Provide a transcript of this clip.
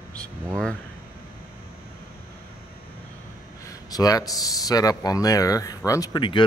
Some more. So that's set up on there. Runs pretty good.